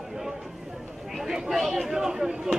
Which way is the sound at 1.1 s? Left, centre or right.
Centre.